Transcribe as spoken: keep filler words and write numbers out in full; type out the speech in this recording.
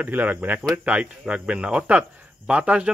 ঢিলা রাখবেন, একেবারে টাইট রাখবেন না, অর্থাৎ বাতাস যেন।